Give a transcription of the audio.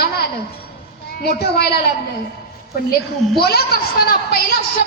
आलं, मोठं व्हायला लागलं, पण लेकरू बोलत असताना पहिला शब्द.